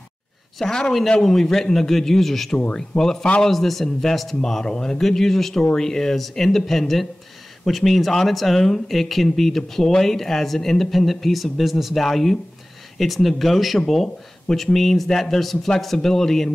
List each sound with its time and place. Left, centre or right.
0.6 s speech: centre
2.5 s speech: left
3.0 s speech: centre
4.6 s speech: centre